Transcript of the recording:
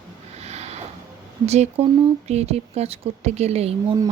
যে কোনো ক্রিয়েটিভ কাজ করতে গেলেই মন।